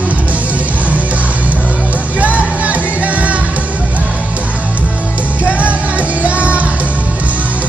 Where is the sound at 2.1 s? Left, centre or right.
Right.